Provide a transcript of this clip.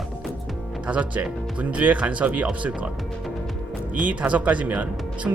다섯째, 군주의 간섭이 없을 것. 이 다섯 가지면